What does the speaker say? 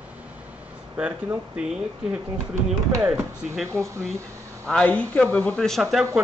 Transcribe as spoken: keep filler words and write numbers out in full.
Espero que não tenha que reconstruir nenhum pad. Se reconstruir, aí que eu, eu vou deixar até quando.